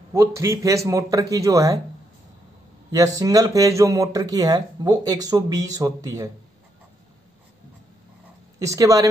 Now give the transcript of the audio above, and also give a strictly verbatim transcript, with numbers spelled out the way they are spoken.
वो three phase motor की जो है या सिंगल फेज जो मोटर की है वो एक सौ बीस होती है। इसके बारे में।